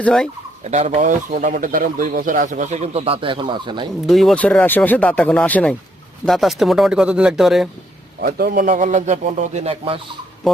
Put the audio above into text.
ভাই? এটার বয়স মোটামুটি ধরেন 2 বছর আশেপাশে, কিন্তু দাঁতে এখন আসে নাই। 2 বছরের আশেপাশে, দাঁত এখনো আসে নাই। দাঁত আসতে মোটামুটি কতদিন লাগতে পারে? হয়তো মনে করলেন যে 15 দিন 1 মাস।